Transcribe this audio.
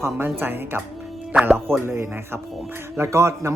ความมั่นใจให้กับแต่ละคนเลยนะครับผม แล้วก็น้ำ